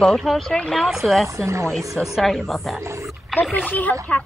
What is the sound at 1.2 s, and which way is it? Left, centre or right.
Speech, right.